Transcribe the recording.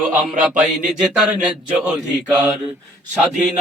আমরা পাইনি যে তার ন্যায্য অধিকার। স্বাধীন।